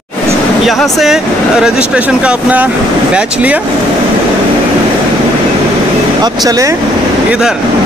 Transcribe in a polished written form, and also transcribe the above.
यहाँ से रजिस्ट्रेशन का अपना बैच लिया, अब चले इधर।